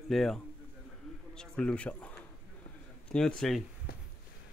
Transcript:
ليا كله مشى. 92.